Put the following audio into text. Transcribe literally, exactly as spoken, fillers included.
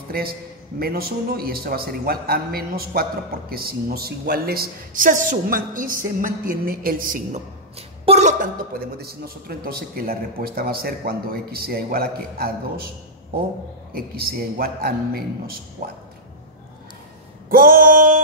tres menos uno, y esto va a ser igual a menos cuatro porque signos iguales se suman y se mantiene el signo. Por lo tanto, podemos decir nosotros entonces que la respuesta va a ser cuando x sea igual a, que a dos o x sea igual a menos cuatro.